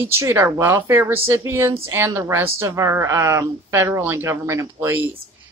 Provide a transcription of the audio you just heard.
Treat our welfare recipients and the rest of our federal and government employees.